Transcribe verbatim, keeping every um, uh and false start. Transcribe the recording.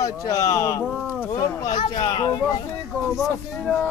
Kovbasa. Kovbasi, kovbasina.